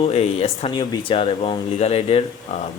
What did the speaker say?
এই স্থানীয় বিচার এবং লিগাল এইডের।